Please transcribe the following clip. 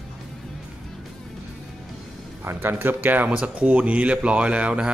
ผ่านการเคลือบแก้วเมื่อสักครู่นี้เรียบร้อยแล้วนะฮะ